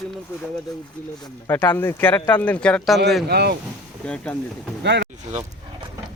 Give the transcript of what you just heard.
ভাই টান দিন, ক্যারেট টান দিন, ক্যারেট টান দিন। টান দিতে।